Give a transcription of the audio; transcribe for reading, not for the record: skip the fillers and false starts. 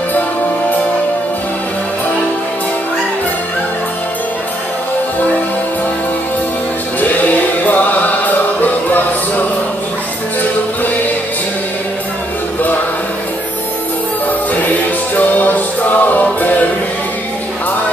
Stay while the blossoms still cling to the vine. Taste your strawberry.